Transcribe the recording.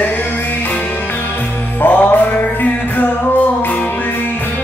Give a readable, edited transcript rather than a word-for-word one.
Very far to go.